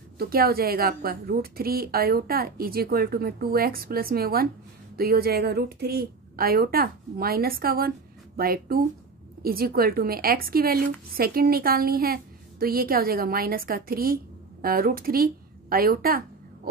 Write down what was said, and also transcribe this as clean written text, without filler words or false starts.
तो क्या हो जाएगा आपका √3 iota is equal to में 2x plus में 1, तो ये हो जाएगा √3 आयोटा माइनस का 1 by 2 is equal to में x की वैल्यू सेकंड निकालनी है, तो ये क्या हो जाएगा माइनस का 3 √3 आयोटा।